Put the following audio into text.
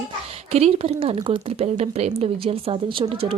Career పరంగా అనుకూలతలు పెరగడం, ప్రేమలో విజయాలు సాధించడం జరుగుతుంది.